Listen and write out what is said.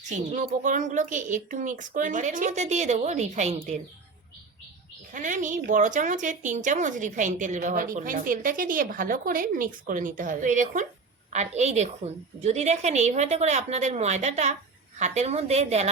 চিনি। উপকরণগুলোকে একটু মিক্স করে নিচ্ছি। এর মধ্যে দিয়ে দেবো রিফাইন তেল। এখানে আমি বড় চামচে 3 চামচ রিফাইন তেলের ব্যবহার করলাম। রিফাইন তেলটাকে দিয়ে ভালো করে মিক্স করে নিতে হবে। তো এই দেখুন, আর এই দেখুন, যদি দেখেন এইভাবে করে আপনাদের ময়দাটা হাতের মধ্যে দেলা।